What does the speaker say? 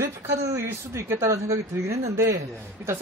그래픽카드일 수도 있겠다는 생각이 들긴 했는데 일단.